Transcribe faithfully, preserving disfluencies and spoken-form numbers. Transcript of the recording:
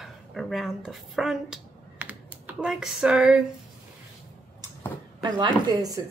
Around the front, like so. I like this.